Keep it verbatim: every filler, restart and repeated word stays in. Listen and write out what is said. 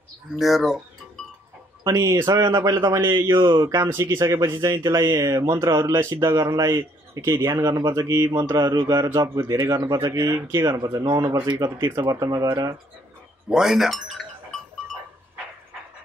मेरो। अनि सबैभन्दा पहिला तपाईँले यो काम सिकिसकेपछि चाहिँ त्यसलाई मन्त्रहरूलाई सिद्ध गर्नलाई केही ध्यान गर्नुपर्छ कि मन्त्रहरू गएर जप धेरै गर्नुपर्छ कि के गर्नुपर्छ, नुहाउनुपर्छ कि कतै तीर्थ व्रतमा गएर? होइन।